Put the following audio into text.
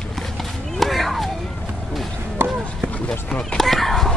Uras.